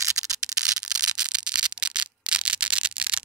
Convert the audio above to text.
(no speech)